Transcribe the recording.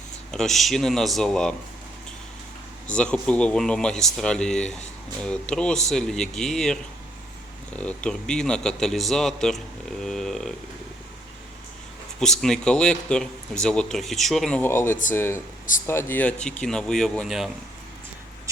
Розчинена зола. Захопило воно магістралі дросель, ЄГР, турбіна, каталізатор, впускний колектор. Взяло трохи чорного, але це стадія тільки на виявлення.